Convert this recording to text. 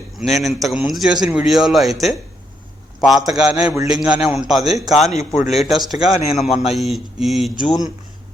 నేను ఇంతకు ముందు చేసిన వీడియోలో అయితే పాతగానే బిల్డింగ్గానే ఉంటుంది. కానీ ఇప్పుడు లేటెస్ట్గా నేను మొన్న ఈ జూన్